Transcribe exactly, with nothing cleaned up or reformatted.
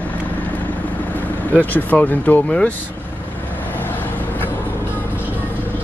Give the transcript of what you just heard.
Electric folding door mirrors.